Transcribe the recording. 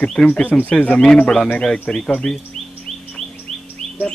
कृत्रिम किस्म से ज़मीन बढ़ाने का एक तरीका भी है।